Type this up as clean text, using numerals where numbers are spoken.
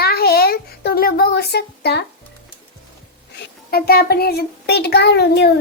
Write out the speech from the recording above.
आहे, तुम्ही बघू शकता. आता आपण ह्याच्यात पीठ घालून घेऊ.